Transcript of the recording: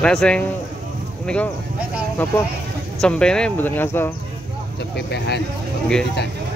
Nek sing nika napa cempene mboten ngasta? Cempe pehan. Nggih.